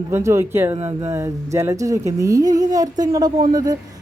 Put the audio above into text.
ഇവൻ ചോദിക്കുക, ജലജ ചോദിക്കുക, നീ ഈ നേരത്തെ എങ്ങോട്ടാ പോകുന്നത്?